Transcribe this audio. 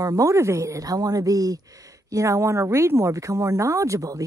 motivated. I want to be, you know, I want to read more, become more knowledgeable.